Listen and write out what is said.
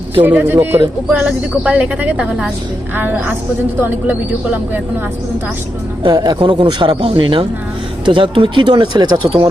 কেউ লক করে? উপরওয়ালা যদি কপাল লেখা থাকে তাহলে আসবে। আর আজ পর্যন্ত তো অনেকগুলো ভিডিও করলাম, এখনো আজ পর্যন্ত আসলো না। এখনো কোনো সাড়া পাওনি না? তো যাক, তুমি কি ধরনের ছেলে চাচ্ছ তোমার?